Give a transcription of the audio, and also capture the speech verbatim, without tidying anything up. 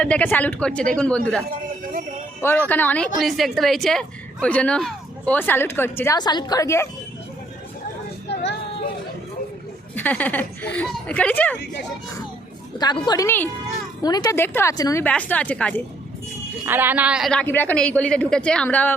দেখে স্যালুট করছে। দেখুন বন্ধুরা, ওর ওখানে অনেক পুলিশ দেখতে পেয়েছে, ওই জন্য ও স্যালুট করছে। যাও স্যালুট করো গিয়ে। করেছ কাকু? করিনি, উনি তো দেখতে পাচ্ছেন, উনি ব্যস্ত আছে কাজে। আর আনা রাকিবরা এখন এই গলিতে ঢুকেছে, আমরা।